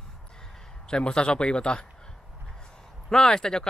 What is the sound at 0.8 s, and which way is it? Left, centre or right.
A man's voice, left.